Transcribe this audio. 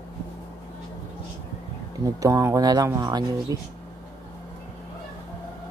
Tinugtungan ko na lang mga ka-newbie.